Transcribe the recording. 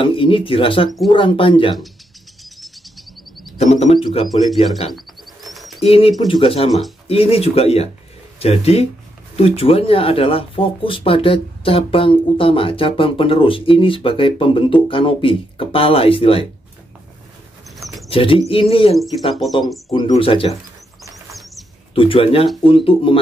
Ini dirasa kurang panjang, teman-teman juga boleh biarkan. Ini pun juga sama, ini juga iya. Jadi tujuannya adalah fokus pada cabang utama, cabang penerus. Ini sebagai pembentuk kanopi, kepala istilahnya. Jadi ini yang kita potong gundul saja. Tujuannya untuk